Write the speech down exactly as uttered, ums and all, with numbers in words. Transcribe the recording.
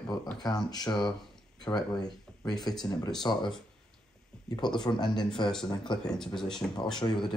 But I can't show correctly refitting it, but it's sort of, you put the front end in first and then clip it into position. But I'll show you the